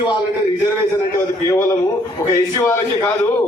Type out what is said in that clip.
వాళ్ళంటే రిజర్వేషన్ అంటే అది కేవలము ఒక ఎస్సీ వాళ్ళకే కాదు.